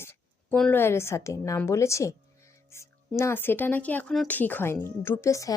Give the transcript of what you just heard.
কোন লয়ারের সাথে? নাম বলেছে? না, সেটা নাকি এখনও ঠিক হয়নি। গ্রুপে স্যার।